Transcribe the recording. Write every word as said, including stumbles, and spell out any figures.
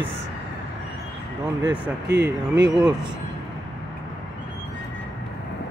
¿Dónde es aquí, amigos?